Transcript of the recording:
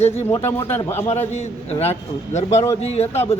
જે મોટા મોટા અમારા જે દરબારો જે હતા બધા.